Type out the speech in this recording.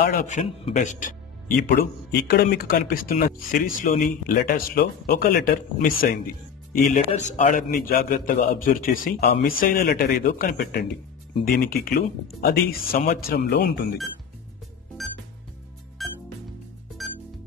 Third option best. ఇప్పుడు ఇక్కడ మీకు కనిపిస్తున్న సిరీస్ లోని లెటర్స్ లో ఒక లెటర్ మిస్ అయింది. ఈ లెటర్స్ ఆర్డర్ ని జాగ్రత్తగా అబ్జర్వ్ చేసి ఆ మిస్ అయిన లెటర్ ఏదో కనిపెట్టండి. దీనికి క్లూ అది సంవత్సరంలో ఉంటుంది.